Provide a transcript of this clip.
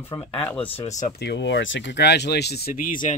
From Atlas to us up the award. So congratulations to these.